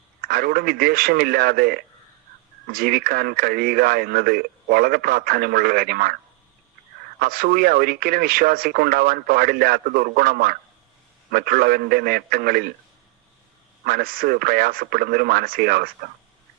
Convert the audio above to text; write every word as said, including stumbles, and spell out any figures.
ആരോടും വിദ്വേഷമില്ലാതെ ജീവിക്കാൻ കഴിയുക എന്നത് വളരെ പ്രാധാന്യമുള്ള കാര്യമാണ്. അസൂയ ഒരിക്കലും വിശ്വാസിക്കുണ്ടാവാൻ പാടില്ലാത്ത ദുർഗുണമാണ്. മറ്റുള്ളവന്റെ നേട്ടങ്ങളിൽ മനസ്സ് പ്രയാസപ്പെടുന്നൊരു മാനസികാവസ്ഥ.